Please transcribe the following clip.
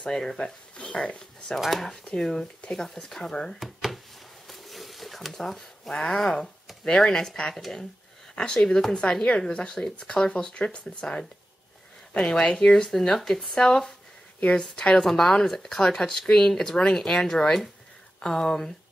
Later, but alright, so I have to take off this cover. It comes off. Wow, very nice packaging. Actually, if you look inside here, there's actually it's colorful strips inside. But anyway, here's the Nook itself. Here's the titles on bottom. It's a color touch screen. It's running Android.